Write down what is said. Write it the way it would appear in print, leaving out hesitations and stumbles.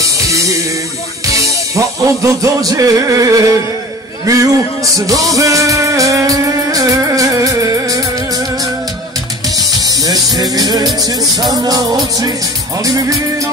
Pa onda dođe mi u snove. Neće mi neće san na oči, ali mi vino.